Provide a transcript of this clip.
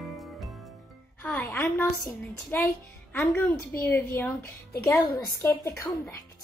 Hi, I'm Narcian, and today I'm going to be reviewing The Girl Who Escaped the Convict.